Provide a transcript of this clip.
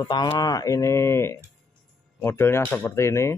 Pertama ini modelnya seperti ini.